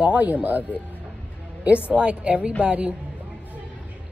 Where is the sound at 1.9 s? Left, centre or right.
Right.